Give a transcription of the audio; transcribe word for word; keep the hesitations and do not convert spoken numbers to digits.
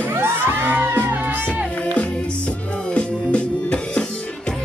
Expose, expose.